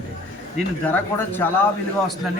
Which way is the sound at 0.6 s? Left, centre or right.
Centre.